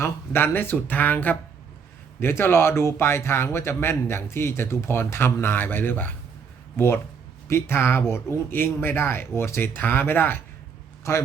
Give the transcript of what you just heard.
เอาดันให้สุดทางครับ เดี๋ยวจะรอดูปลายทางว่าจะแม่นอย่างที่จตุพรทำนายไว้หรือเปล่า โหวตพิธาโหวตอุ้งอิงไม่ได้โหวตเศรษฐาไม่ได้ ค่อย